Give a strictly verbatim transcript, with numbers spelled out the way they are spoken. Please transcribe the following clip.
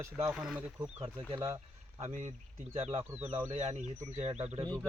दवाखान्यामध्ये खूप खर्च केला आम्ही, तीन चार लाख रुपये लावले आणि हे तुमच्या या डब्ल्यू डब्ल्यू.